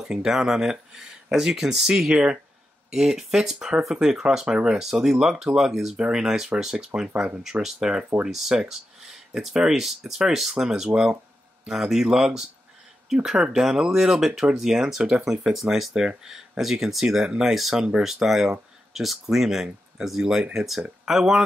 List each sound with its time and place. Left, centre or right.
0.0 s speech: centre